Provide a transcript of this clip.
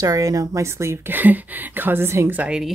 Sorry, I know my sleeve causes anxiety.